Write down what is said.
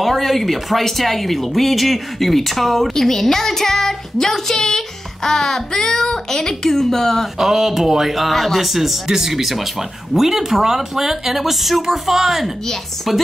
Mario, you can be a price tag, you can be Luigi, you can be Toad. You can be another Toad, Yoshi, Boo, and a Goomba. Oh boy, this is gonna be so much fun. We did Piranha Plant and it was super fun. Yes. But